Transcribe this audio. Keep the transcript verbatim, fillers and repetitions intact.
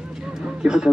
Kichota.